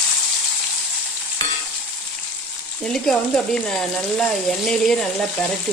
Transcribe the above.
நெல்லிக்காய் வந்து அப்படியே நல்லா எண்ணெயிலேயே நல்லா பெரட்டி.